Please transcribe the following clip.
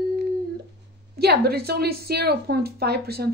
Yeah, but it's only 0.5%